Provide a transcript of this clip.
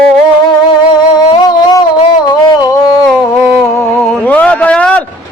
ও Dayal.